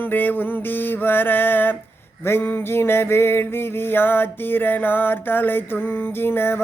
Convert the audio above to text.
உந்தி வர வெஞ்சின வேள்வி வியாத்திரனார் தலை துஞ்சின.